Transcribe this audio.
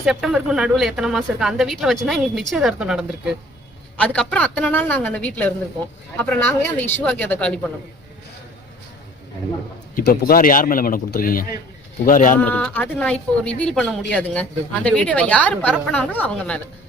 செப்டம்பருக்கும் நடுவுல எத்தனை மாசம் இருக்கு? அந்த வீட்டுல வச்சுதான் எங்களுக்கு நிச்சயதார்த்தம் நடந்திருக்கு. அதுக்கப்புறம் அத்தனை நாள் நாங்க அந்த வீட்டுல இருந்திருக்கோம். அப்புறம் நாங்களே அந்த இஷ்யூ ஆக்கி அதை காலி பண்ணணும். இப்போ புகார் யார் மேலே மேடம் கொடுத்துருக்கீங்க? புகார் யார் மேலே? அது நான் இப்போ ரிவீல் பண்ண முடியாதுங்க. அந்த வீடியோவை யாரு பரப்புனாங்களோ அவங்க மேல.